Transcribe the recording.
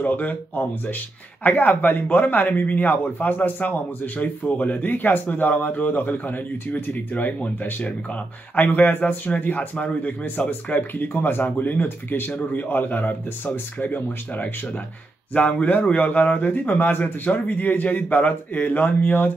سراغ آموزش. اگه اولین بار منو می‌بینی، ابوالفضل هستم. آموزش های فوق العاده کسب درآمد رو داخل کانال یوتیوب تریک ترای منتشر می‌کنم. اگه می‌خوای از دستشون ندی، حتما روی دکمه subscribe کلیک کن و زنگوله notification رو روی all قرار بده. subscribe یا مشترک شدن، زنگوله روی all قرار دادی، به محض انتشار ویدیوی جدید برات اعلان میاد.